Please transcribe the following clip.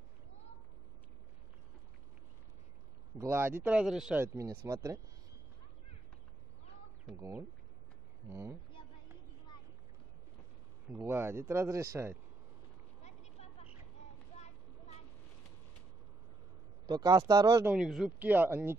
Гладить разрешает меня, смотри. Гуль. Гладить разрешает. Только осторожно, у них зубки, они.